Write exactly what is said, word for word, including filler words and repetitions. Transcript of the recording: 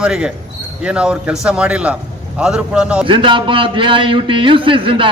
ಅವರಿಗೆ ಏನು ಅವ್ರು ಕೆಲಸ ಮಾಡಿಲ್ಲ, ಆದರೂ ಕೂಡ. ಜಿಂದಾಬಾದ್, A I U T U C.